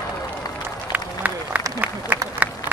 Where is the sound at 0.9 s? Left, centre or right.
Right.